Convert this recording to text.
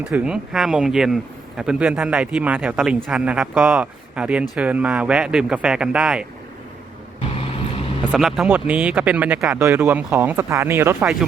ถึง 5 โมงเย็นเพื่อนๆท่านใดที่มาแถวตลิ่งชันนะครับ ก็เรียนเชิญมาแวะดื่มกาแฟกันได้ สำหรับทั้งหมดนี้ก็เป็นบรรยากาศโดยรวมของสถานีรถไฟชุม